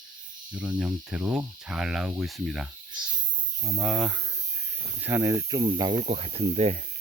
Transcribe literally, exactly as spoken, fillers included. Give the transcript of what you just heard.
이런 형태로 잘 나오고 있습니다. 아마 이 산에 좀 나올 것 같은데.